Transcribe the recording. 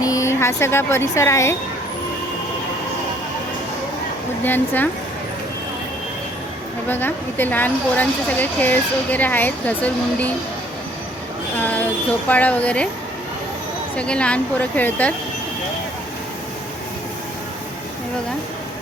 आणि हा सगळा परिसर आहे उद्यानचा. हे बघा, इथे लहान पोरांचे सगळे खेळ वगैरे आहेत, घसरगुंडी, झोपाळा वगैरे सगळे लहान पोरं खेळतात. हे बघा.